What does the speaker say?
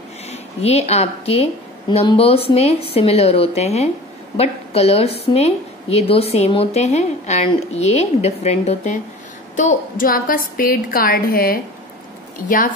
ये आपके नंबर्स में सिमिलर होते हैं बट कलर्स में ये दो सेम होते हैं एंड ये डिफरेंट होते हैं। तो जो आपका स्पेड कार्ड है या